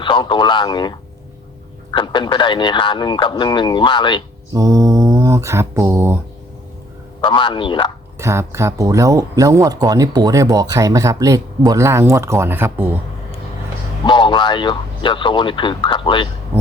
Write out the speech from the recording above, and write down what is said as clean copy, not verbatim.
สองตัวล่างนี่ คันเป็นไปได้นี่ 51 กับ 11 นี่มาเลย โอ้ ครับปู่ ประมาณนี้ล่ะ ครับ ครับปู่ แล้วงวดก่อนนี่ปู่ได้บอกใครไหมครับ เลขบนล่างงวดก่อนนะครับปู่ บอกหลายอยู่ ยโสนี่ถืกคักเลย โอ